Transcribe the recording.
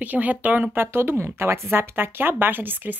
Que eu retorno pra todo mundo, tá? O WhatsApp tá aqui abaixo na descrição.